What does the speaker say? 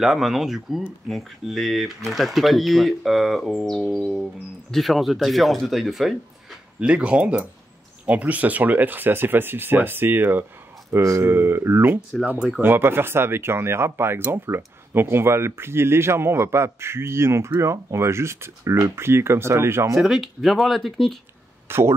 Là, maintenant, du coup, donc les paliers aux différences de taille de feuilles. Les grandes. En plus, sur le hêtre, c'est assez facile, c'est assez long. C'est l'arbre école. On va pas faire ça avec un érable, par exemple. Donc, on va le plier légèrement. On va pas appuyer non plus, hein. On va juste le plier comme ça légèrement. Cédric, viens voir la technique. Pour